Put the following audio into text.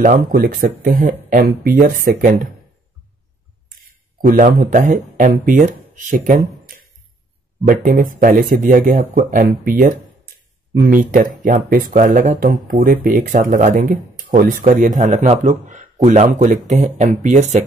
Coulomb को लिख सकते हैं ampere second, coulomb होता है एम्पियर सेकेंड, बट्टे में पहले से दिया गया आपको एम्पियर मीटर, यहाँ पे स्क्वायर लगा तो हम पूरे पे एक साथ लगा देंगे होल स्क्वायर, ये ध्यान रखना आप लोग। कूलाम को लिखते हैं एम्पियर।